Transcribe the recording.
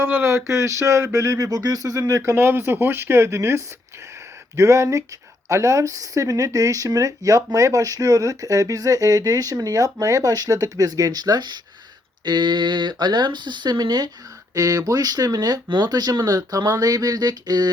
Merhabalar arkadaşlar, ben Emi. Bugün sizinle kanalımıza hoş geldiniz. Güvenlik alarm sistemini değişimini yapmaya başlıyoruz. Bize değişimini yapmaya başladık biz gençler. Alarm sistemini bu işlemini, montajımını tamamlayabildik.